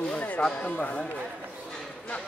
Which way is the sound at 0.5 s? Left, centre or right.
Left.